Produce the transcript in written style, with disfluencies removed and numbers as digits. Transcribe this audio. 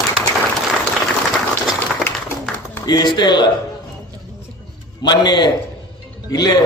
ಇದಿಷ್ಟೇ ಇಲ್ಲ, ಮೊನ್ನೆ ಇಲ್ಲೇ.